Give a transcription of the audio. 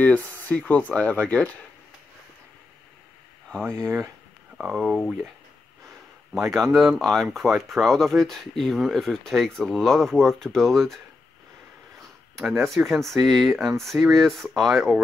Sequels I ever get. Oh here, oh yeah. My Gundam, I'm quite proud of it, even if it takes a lot of work to build it. And as you can see, in series I already